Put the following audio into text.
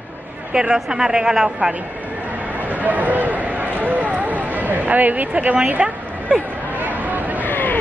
Que rosa me ha regalado Javi. ¿Habéis visto qué bonita?